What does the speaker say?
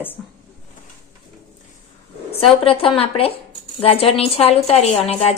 સૌપ્રથમ આપણે ગાજરની છાલ ઉતારી અને ગાજર.